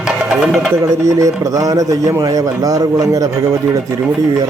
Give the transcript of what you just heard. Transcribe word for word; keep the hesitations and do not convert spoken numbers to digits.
അരയമ്പത്ത് കളരിയിലെ പ്രധാന തെയ്യമായ വല്ലാറകുളങ്ങര ഭഗവതിയുടെ തിരുമുടി ഉയർ.